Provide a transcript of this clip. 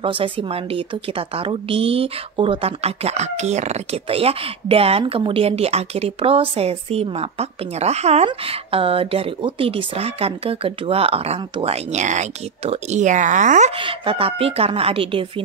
Prosesi mandi itu kita taruh di urutan agak akhir gitu ya. Dan kemudian diakhiri prosesi mapak penyerahan dari Uti diserahkan ke kedua orang tuanya gitu ya. Tetapi karena adik Devi